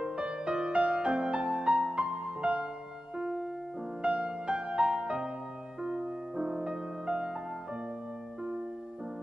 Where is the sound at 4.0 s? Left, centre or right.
Centre.